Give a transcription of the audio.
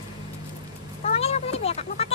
Bawangnya 50.000 ya, Kak. Mau pakai